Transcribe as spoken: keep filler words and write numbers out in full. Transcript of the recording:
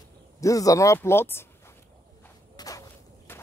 This is another plot.